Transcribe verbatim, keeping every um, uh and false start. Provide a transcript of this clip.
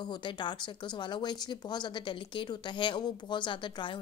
होता है dark circles वाला, वो एक्चुअली बहुत ज़्यादा डेलिकेट होता है और वो बहुत ज़्यादा ड्राई।